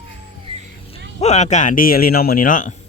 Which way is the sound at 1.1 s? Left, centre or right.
Left.